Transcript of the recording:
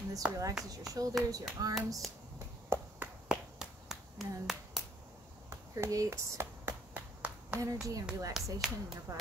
And this relaxes your shoulders, your arms, and creates energy and relaxation in your body.